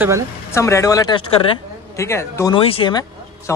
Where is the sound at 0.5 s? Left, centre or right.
Centre.